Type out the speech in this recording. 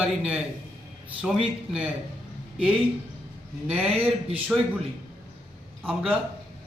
ন্যায়, শ্রমিক ন্যায়, এই ন্যায়ের বিষয়গুলি আমরা।